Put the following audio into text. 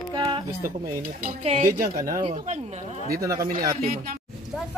Gusto ko mainit eh. Okay. Hindi, dyan ka na. Dito ka na. Dito na kami ni ate mo.